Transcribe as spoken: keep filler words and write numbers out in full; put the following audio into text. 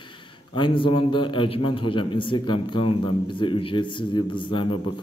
Aynı zamanda Ercüment Hocam Instagram kanalından bize ücretsiz yıldızname bakımı